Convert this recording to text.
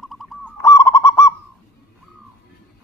(no speech)